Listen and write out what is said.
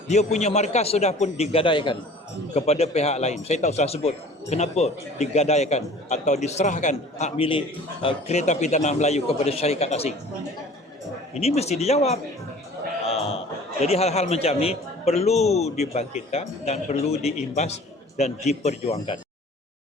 Dia punya markas sudah pun digadaikan kepada pihak lain. Saya tak usah sebut kenapa digadaikan atau diserahkan hak milik kereta api Tanah Melayu kepada syarikat asing. Ini mesti dijawab. Jadi hal-hal macam ni perlu dibangkitkan dan perlu diimbas dan diperjuangkan.